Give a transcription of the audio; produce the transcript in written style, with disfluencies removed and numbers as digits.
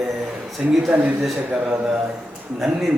ಸಂಗೀತ ನಿರ್ದೇಶಕರಾದ ನನ್ನಿಂದ.